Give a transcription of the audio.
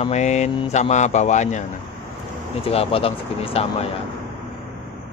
Main sama bawaannya. Nah, ini juga potong segini sama ya.